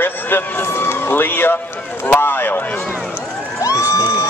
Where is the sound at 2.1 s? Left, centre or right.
Left.